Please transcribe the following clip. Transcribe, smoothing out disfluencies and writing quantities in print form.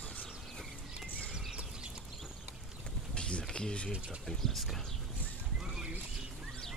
Pizda, kje je že ta 15?